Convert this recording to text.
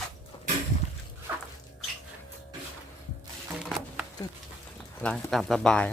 ล้างตามสบาย